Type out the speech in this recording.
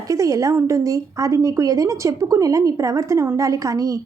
సఖ్యత ఎలా ఉంటుంది? అది నీకు ఏదైనా చెప్పుకునేలా నీ ప్రవర్తన ఉండాలి కానీ.